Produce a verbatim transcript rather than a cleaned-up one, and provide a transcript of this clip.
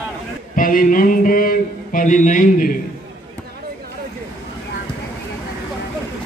பதினொன்று பதினைந்து.